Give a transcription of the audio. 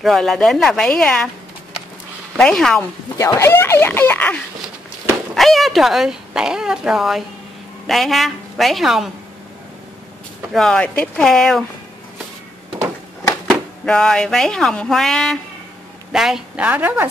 Rồi là đến là váy hồng. Trời ơi, ấy da, trời ơi, té hết rồi. Đây ha, váy hồng. Rồi tiếp theo. Rồi váy hồng hoa. Đây, đó rất là.